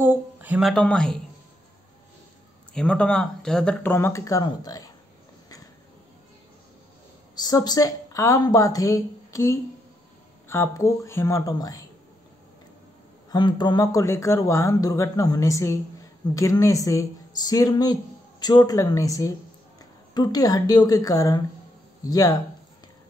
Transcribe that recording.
Haematoma है। Haematoma ज़्यादातर trauma के कारण होता है। सबसे आम बात है कि आपको हेमाटोमा है। हम ट्रॉमा को लेकर वाहन दुर्घटना होने से, गिरने से, सिर में चोट लगने से, टूटी हड्डियों के कारण या।